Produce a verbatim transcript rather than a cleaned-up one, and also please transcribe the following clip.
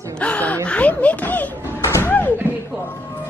Hi, Mickey. Hi. Okay, cool.